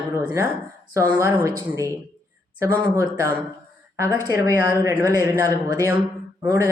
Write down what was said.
రోజున సోమవారం వచ్చింది. శుభముహూర్తం ఆగస్టు 26, 2024 ఉదయం 3.